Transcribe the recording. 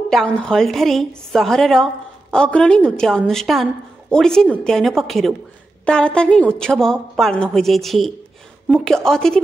Town ହଲ୍ଠାରେ ସହରର ଅଗ୍ରଣୀ ନୃତ୍ୟ ଅନୁଷ୍ଠାନ ଓଡ଼ିଶୀ ନୃତ୍ୟାୟନ ପକ୍ଷରୁ ତାରାତାରିଣୀ ଉତ୍ସବ ପାଳନ ହୋଇଯାଇଛି। ମୁଖ୍ୟ ଅତିଥି।